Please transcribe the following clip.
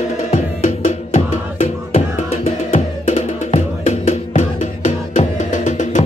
(no speech)